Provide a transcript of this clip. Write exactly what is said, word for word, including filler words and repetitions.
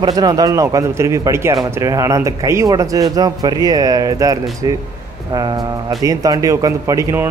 பிரச்சனை வந்தாலும் நான் உட்காந்து திருப்பி படிக்க ஆரம்பிச்சிருவேன். ஆனால் அந்த கை உடஞ்சது தான் பெரிய இதாக இருந்துச்சு. அதையும் தாண்டி உட்காந்து படிக்கணும்.